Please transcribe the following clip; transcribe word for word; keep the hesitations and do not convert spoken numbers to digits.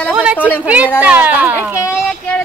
Una chiquita. Es que ella quiere.